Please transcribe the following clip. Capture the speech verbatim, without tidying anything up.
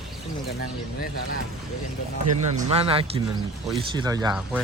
มันก็นั่งเล่นในศาลาเดี๋ยวเห็นรถเนาะ เห็นนั่นมานากินนั่นโออิชิเราอยากเว้ย